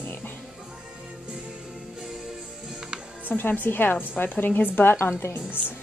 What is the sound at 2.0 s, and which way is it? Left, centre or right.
Music, centre.